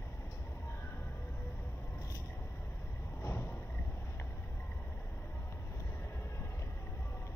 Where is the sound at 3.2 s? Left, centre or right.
Left.